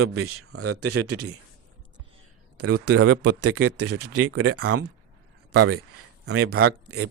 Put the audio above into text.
24, অর্থাৎ 63টি। তাহলে উত্তর হবে প্রত্যেকে 63টি করে আম পাবে। আমি ভাগ।